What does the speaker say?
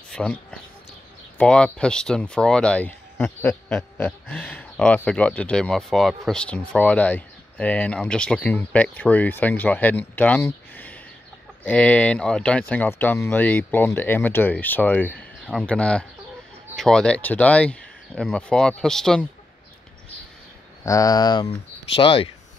Flint. Fire Piston Friday. I forgot to do my Fire Piston Friday, and I'm just looking back through things I hadn't done, and I don't think I've done the Blonde Amadou, so I'm gonna try that today in my fire piston. So